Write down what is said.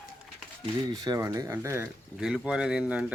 ఇది విషయం అండి. అంటే గెలుపు అనేది ఏంటంటే.